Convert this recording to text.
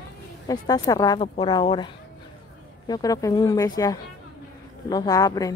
Está cerrado por ahora. Yo creo que en un mes ya los abren.